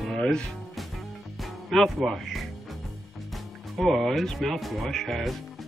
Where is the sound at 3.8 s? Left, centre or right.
Centre.